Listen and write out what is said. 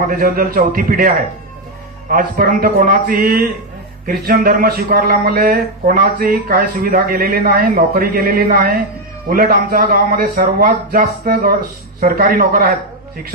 मध्ये जवळजवळ चौथी पिढी आहे. आजपर्यंत कोणाचीही ख्रिश्चन धर्म स्वीकारल्यामुळे कोणाचीही काय सुविधा गेलेली नाही, नोकरी गेलेली नाही. उलट आमच्या गावामध्ये सर्वात जास्त सरकारी नोकर आहेत. शिक्षक.